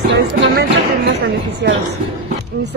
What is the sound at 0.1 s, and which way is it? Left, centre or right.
Music, right.